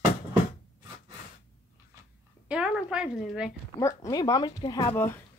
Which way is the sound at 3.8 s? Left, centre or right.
Centre.